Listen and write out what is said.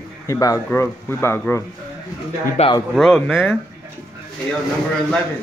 He bout grub. We bout grub. We bout grub, man. Hey, yo, number 11.